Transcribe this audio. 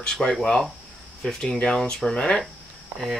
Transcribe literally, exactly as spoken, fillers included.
Works quite well, fifteen gallons per minute. And